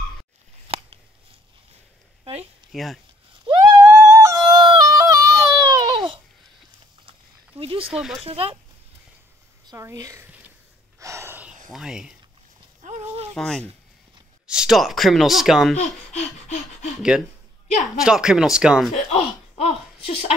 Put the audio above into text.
Ready? Yeah. Whoa! Can we do slow motion of that? Sorry. Why? I don't know. Fine. Stop, criminal scum. Good? Yeah. Fine. Stop, criminal scum. Oh, it's just I.